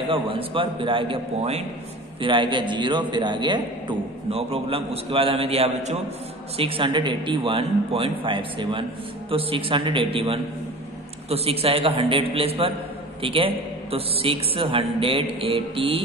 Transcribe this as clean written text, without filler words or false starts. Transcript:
Once पर, फिर आएगा पॉइंट, फिर आएगा जीरो, फिर आ गया 2, नो प्रॉब्लम। उसके बाद हमें दिया बच्चों 681.57, तो 681, तो 6 आएगा 100 प्लेस पर, ठीक है, तो 680।